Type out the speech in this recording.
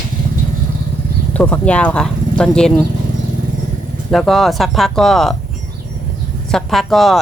ถั่วฝักยาวค่ะ ตอนเย็น แล้วก็สักพักก็